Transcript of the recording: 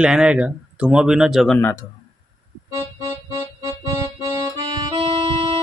Line आएगा, तुम बिन जगन्नाथ।